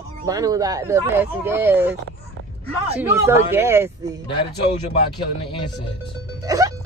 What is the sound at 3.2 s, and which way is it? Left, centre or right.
Speech, centre.